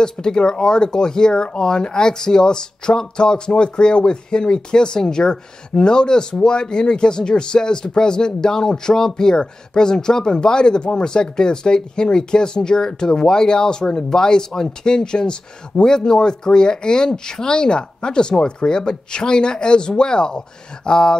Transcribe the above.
This particular article here on Axios, Trump talks North Korea with Henry Kissinger. Notice what Henry Kissinger says to President Donald Trump here. President Trump invited the former Secretary of State Henry Kissinger to the White House for an advice on tensions with North Korea and China. Not just North Korea, but China as well.